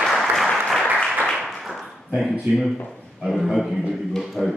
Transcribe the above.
Thank you, Teemu. I would hug you, but you've got COVID.